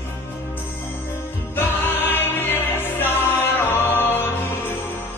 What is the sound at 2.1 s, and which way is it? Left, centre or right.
Music, left.